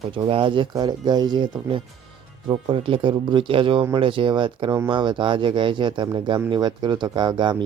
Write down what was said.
છો. હવે આ જે ગાય છે તમને પ્રોપર એટલે કે રૂબરૂ ત્યાં જોવા મળે છે એ વાત કરવામાં આવે તો આ જે ગાય છે તમને ગામની વાત કરું તો આ ગામ.